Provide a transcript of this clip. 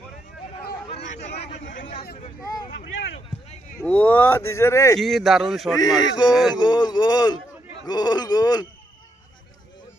ও দিছে রে। কি দারুণ শট মারছে। গোল গোল গোল গোল গোল।